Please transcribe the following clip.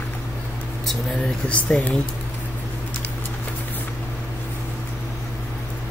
so that it can stay.